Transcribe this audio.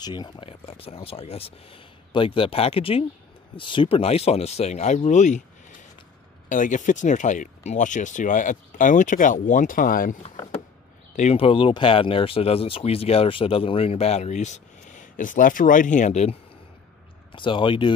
I might have that upside down, sorry guys. Like the packaging is super nice on this thing. I really like it fits in there tight. Watch this too. I only took out one time. They even put a little pad in there so it doesn't squeeze together, so it doesn't ruin your batteries. It's left to right handed. So all you do